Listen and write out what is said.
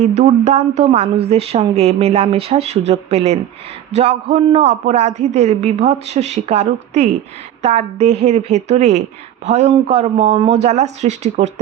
দুর্দান্ত মানুষদের সঙ্গে মেলামেশার সুযোগ পেলেন। জঘন্য অপরাধীদের বীভৎস স্বীকারোক্তি তার দেহের ভেতরে ভয়ঙ্কর মর্মজ্বালা সৃষ্টি করতে।